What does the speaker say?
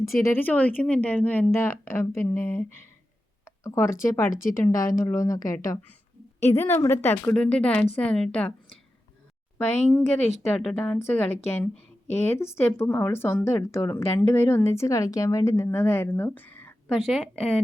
ചിലർ ചോദിക്കുന്നുണ്ടായിരുന്നു എന്താ പിന്നെ കുറച്ചേ പഠിച്ചിട്ടുണ്ടായിരുന്നുള്ളൂ എന്നൊക്കെ കേട്ടോ. ഇത് നമ്മുടെ തക്കുടുവിന്റെ ഡാൻസാണ് കേട്ടോ. ഭയങ്കര ഇഷ്ടമാണ് കേട്ടോ ഡാൻസ് കളിക്കാൻ. ഏത് സ്റ്റെപ്പും അവൾ സ്വന്തം എടുത്തോളും. രണ്ടുപേരും ഒന്നിച്ച് കളിക്കാൻ വേണ്ടി നിന്നതായിരുന്നു. പക്ഷേ.